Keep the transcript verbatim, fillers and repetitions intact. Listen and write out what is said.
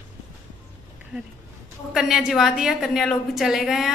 कन्या जिवा दिया, कन्या लोग भी चले गए हैं।